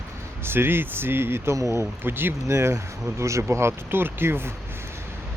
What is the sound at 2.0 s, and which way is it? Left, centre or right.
Speech, right.